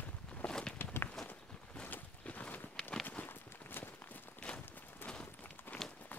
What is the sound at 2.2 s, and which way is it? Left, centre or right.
Walk, left.